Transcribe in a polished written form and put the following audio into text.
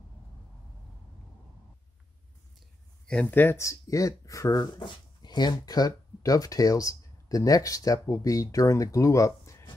And that's it for hand-cut dovetails. The next step will be during the glue up.